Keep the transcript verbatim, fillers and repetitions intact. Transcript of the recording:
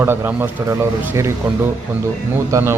ಗ್ರಾಮಸ್ಥರೆಲ್ಲರೂ ಸೇರಿಕೊಂಡು ಒಂದು ನೂತನ.